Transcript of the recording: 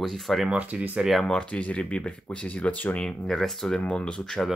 Così fare morti di serie A, morti di serie B, perché queste situazioni nel resto del mondo succedono.